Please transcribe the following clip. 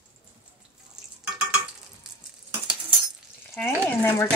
Okay, and then we're